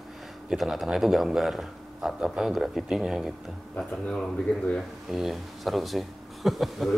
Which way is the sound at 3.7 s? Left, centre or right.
Centre.